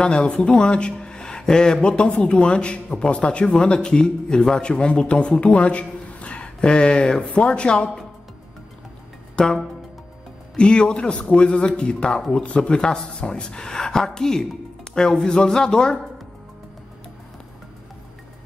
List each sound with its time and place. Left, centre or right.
0.0 s speech: left
9.3 s music: centre
10.5 s a man's voice: centre